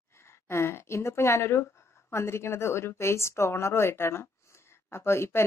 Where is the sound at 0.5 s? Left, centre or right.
Left.